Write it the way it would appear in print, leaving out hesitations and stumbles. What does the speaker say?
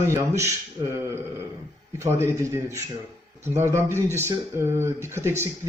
Yanlış ifade edildiğini düşünüyorum. Bunlardan birincisi dikkat eksikliği.